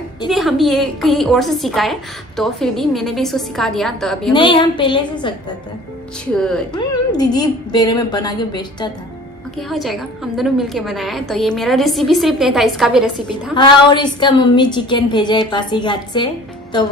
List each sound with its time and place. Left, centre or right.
0.3 s a woman's voice: centre
4.3 s a woman's voice: centre
6.3 s a woman's voice: centre
6.7 s a woman's voice: centre
9.6 s a woman's voice: centre
13.3 s a woman's voice: centre